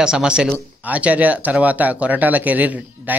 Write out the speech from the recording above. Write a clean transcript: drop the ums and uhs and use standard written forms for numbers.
సమస్యలు, ఆచార్య తర్వాత కొరటాల కెరీర్.